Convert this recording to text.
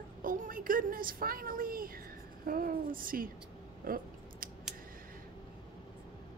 Oh my goodness, finally. Oh, let's see. Oh.